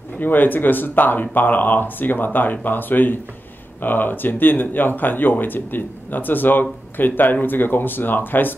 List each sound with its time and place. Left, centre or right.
0.2 s speech: left